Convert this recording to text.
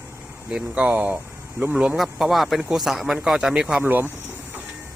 ดินก็หลวมๆครับ เพราะว่าเป็นคูสระมันก็จะมีความหลวม